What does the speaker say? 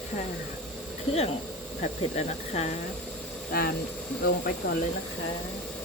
ค่ะ เครื่องผัดเผ็ดแล้วนะคะ ตามลงไปก่อนเลยนะคะ